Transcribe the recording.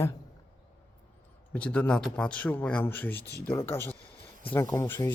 Będzie na to patrzył, bo ja muszę iść do lekarza. Z ręką muszę iść.